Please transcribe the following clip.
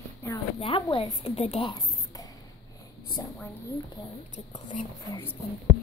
Now that was the desk. So when you go to Glenfair's and